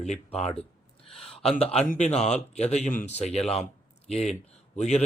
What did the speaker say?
வெளிப்பாடு. அந்த அன்பினால் எதையும் செய்யலாம். ஏன் உயிரை.